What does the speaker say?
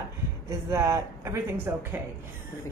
is that everything's okay.